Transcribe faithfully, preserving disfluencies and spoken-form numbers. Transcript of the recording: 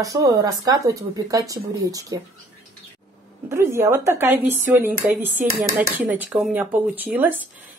Хорошо раскатывать, выпекать чебуречки. Друзья, вот такая веселенькая весенняя начиночка у меня получилась.